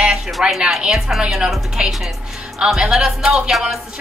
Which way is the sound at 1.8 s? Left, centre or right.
Centre.